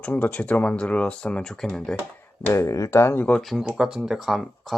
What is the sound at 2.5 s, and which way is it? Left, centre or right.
Speech, left.